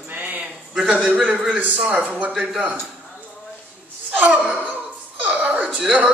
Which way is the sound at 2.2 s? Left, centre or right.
Right.